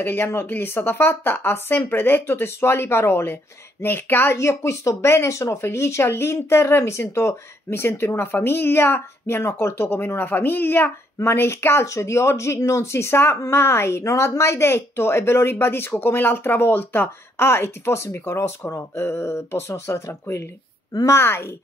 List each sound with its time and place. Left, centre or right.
0.0 s speech: left